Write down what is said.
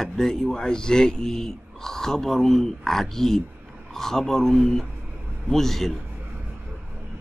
أحبائي وأعزائي، خبر عجيب، خبر مذهل.